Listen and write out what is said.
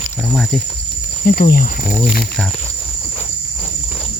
เอาลงมาสิ นี่ตัวหยัง โอ้ย แมงสาบ